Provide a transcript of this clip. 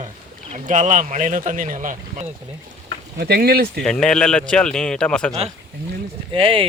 ಹಗ್ಗ ಅಲ್ಲ, ಮಳೆನೂ ತಂದೀನಿ ಎಲ್ಲ. ಮತ್ತೆ ಹೆಂಗ್ ನಿಲ್ಲಿಸ್ತಿ? ಎಣ್ಣೆ ಎಲ್ಲೆಲ್ಲ ಹಚ್ಚಿ ಅಲ್ಲಿ ನೀಟಾಗಿ ಮಸಾಜ್. ಹೆಂಗ್ ನಿಲ್ಲಿಸ್ತಿ? ಏಯ್.